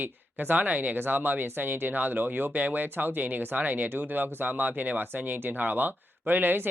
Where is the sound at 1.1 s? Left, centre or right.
Right.